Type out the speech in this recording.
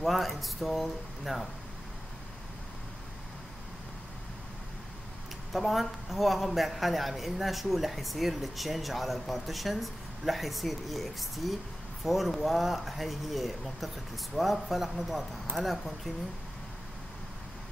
و install now. طبعا هو هون بهالحالة عم يقلنا شو رح يصير ال change على ال partitions، رح يصير ext 4 وهي هي منطقة ال swap، فرح نضغط على continue.